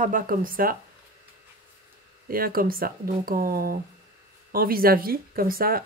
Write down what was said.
Rabat comme ça et un comme ça. Donc en vis-à-vis, comme ça.